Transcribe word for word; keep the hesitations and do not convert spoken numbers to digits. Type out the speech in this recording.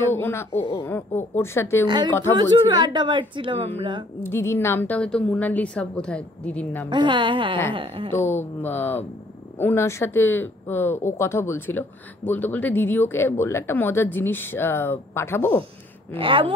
ওনা ওর সাথে উনি কথা বলছিলেন, আড্ডা মারছিলাম আমরা। দিদির নামটা হয়তো মোনালিসা বোধহয় দিদির নামটা। হ্যাঁ হ্যাঁ হ্যাঁ। তো ওনার সাথে ও কথা বলছিল, বলতে বলতে দিদি ওকে বললো একটা মজার জিনিস পাঠাবো।